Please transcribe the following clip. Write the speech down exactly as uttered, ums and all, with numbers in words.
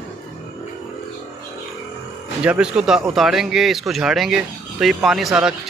जब इसको उतारेंगे, इसको झाड़ेंगे तो ये पानी सारा।